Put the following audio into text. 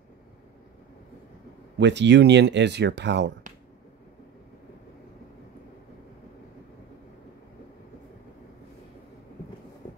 With union is your power.